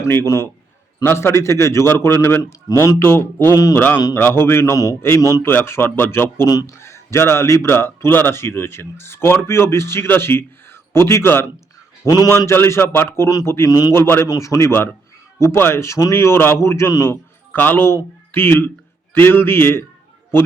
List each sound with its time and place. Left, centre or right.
1.0 s speech: left
2.4 s speech: left
2.7 s speech: left
3.0 s speech: left
12.0 s a man's voice: left
12.5 s speech: left
13.7 s a man's voice: left
13.9 s speech: left
14.3 s speech: left